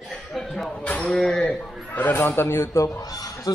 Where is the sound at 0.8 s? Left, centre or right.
Centre.